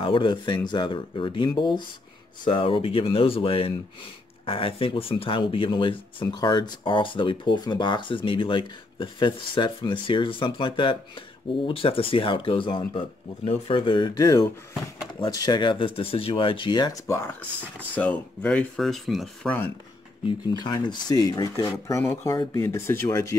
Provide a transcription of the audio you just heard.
What are the things? The Redeemables. So we'll be giving those away, and I think with some time we'll be giving away some cards also that we pull from the boxes, maybe like the fifth set from the series or something like that. We'll just have to see how it goes on, but with no further ado, let's check out this Decidueye GX box. So very first from the front, you can kind of see right there the promo card being Decidueye.